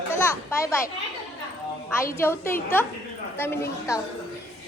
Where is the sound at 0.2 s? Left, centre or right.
Centre.